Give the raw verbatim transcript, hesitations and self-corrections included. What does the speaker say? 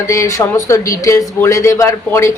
সমস্ত ডিটেলস বলে দেবার পরে।